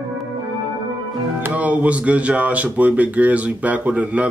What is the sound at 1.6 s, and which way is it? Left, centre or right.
A man's voice, right.